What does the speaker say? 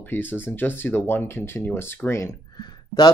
Pieces and just see the one continuous screen.